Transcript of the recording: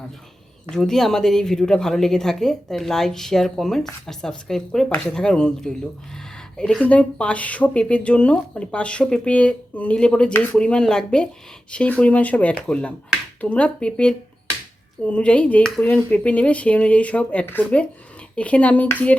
যদি আমাদের এই ভিডিওটা ভালো লেগে থাকে তাহলে like, share, comments আর সাবস্ক্রাইব করে পাশে থাকার অনুরোধ রইল। এটা কিন্তু আমি 500 পেঁপের জন্য, মানে 500 পেঁপে নিলে পরে যেই পরিমাণ লাগবে সেই পরিমাণ সব অ্যাড করলাম। তোমরা পেঁপের অনুযায়ী যেই পরিমাণ পেঁপে নেবে সেই অনুযায়ী সব অ্যাড করবে। এখানে আমি চিড়ে।